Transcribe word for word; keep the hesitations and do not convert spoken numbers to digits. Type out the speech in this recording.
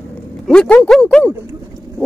อุ้ยกุ้งกุ้งกุ้ง